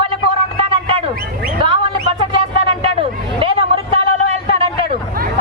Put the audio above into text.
కూర వండుతానంటాడు, దోమల్ని పచ్చడి చేస్తానంటాడు, లేదా మురికి కాలువలో వెళ్తానంటాడు.